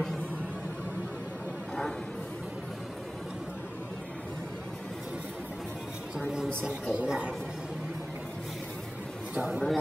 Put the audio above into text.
Đó. Cho anh em xem kỹ lại, trộn nó lên.